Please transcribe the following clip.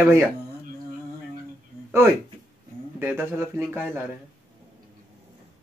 भैया ओए देवदास वाला फीलिंग काहे ला रहे हैं?